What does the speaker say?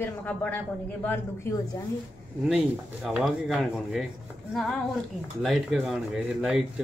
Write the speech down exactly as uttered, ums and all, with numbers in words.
फिर मखा बना कोनी के बाहर दुखी हो जाएंगे। नहीं, हवा के कारण कौन गए? ना और की। लाइट के कारण गए थे, लाइट।